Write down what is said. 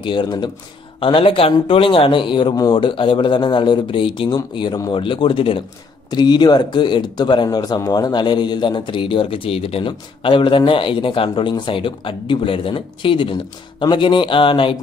കയറുന്നുണ്ട്. നല്ല കൺട്രോളിംഗ് ആണ് ഈ ഒരു മോഡ്. അതേപോലെ തന്നെ നല്ലൊരു ബ്രേക്കിങ്ങും ഈ ഒരു മോഡിൽ കൊടുത്തിട്ടുണ്ട്. 3D work എടുത്തു പറയേണ്ട ഒരു സംഭവമാണ്. നല്ല രീതിയിൽ തന്നെ 3D work ചെയ്തിട്ടുണ്ട്. അതേപോലെ തന്നെ ഇതിനെ കൺട്രോളിങ് സൈഡും അടിപൊളിയായിട്ട് തന്നെ ചെയ്തിട്ടുണ്ട്. നമുക്കിനി നൈറ്റ്